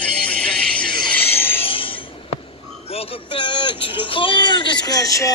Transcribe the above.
Welcome back to the Corgi Scratch Show.